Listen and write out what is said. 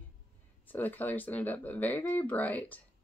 So the colors ended up very, very bright.